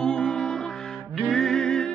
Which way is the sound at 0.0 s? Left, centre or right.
Centre.